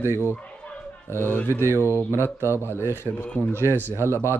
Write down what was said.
فيديو مرتب على الآخر، بتكون جاهزة. هلا بعد.